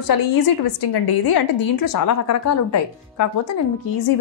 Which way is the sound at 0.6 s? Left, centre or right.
Left.